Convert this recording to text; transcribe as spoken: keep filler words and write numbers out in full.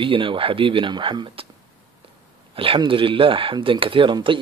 نبينا وحبيبنا محمد. الحمد لله حمدا كثيرا طيبا.